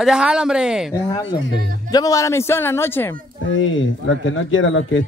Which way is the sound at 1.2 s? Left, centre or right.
Left.